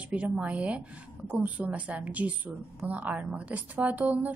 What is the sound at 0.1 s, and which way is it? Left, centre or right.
A woman's voice, centre.